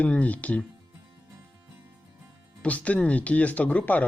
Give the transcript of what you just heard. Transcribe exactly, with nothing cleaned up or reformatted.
Pustynniki. Pustynniki jest to grupa.